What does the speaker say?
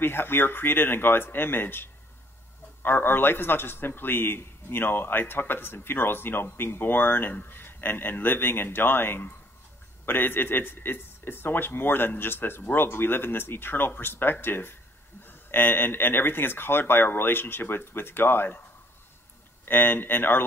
We are created in God's image. Our life is not just simply, I talk about this in funerals, being born and living and dying. But it's so much more than just this world. But we live in this eternal perspective, and everything is colored by our relationship with God. And our